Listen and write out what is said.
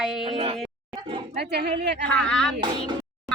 แล้วจะให้เรียกอะไร ถาม ดี จริง